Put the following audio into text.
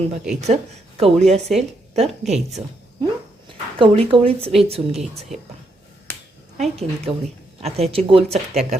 बघायचं, कवळी असेल तर घ्यायचं. कवळी कवळीच वेचून घ्यायचं. हे पहा, आहे की नाही कवळी? आता याची गोल चकत्या कर.